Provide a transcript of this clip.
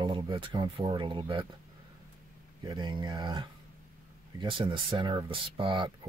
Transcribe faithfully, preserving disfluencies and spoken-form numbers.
A little bit, it's going forward a little bit, getting, uh, I guess, in the center of the spot.